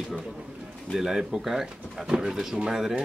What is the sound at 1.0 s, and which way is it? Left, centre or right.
Speech, centre.